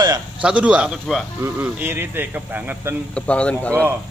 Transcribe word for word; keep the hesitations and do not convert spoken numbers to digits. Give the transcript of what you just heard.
Ya. Satu dua. Satu dua. Mm-mm. Irite kebangetan. Kebangetan banget.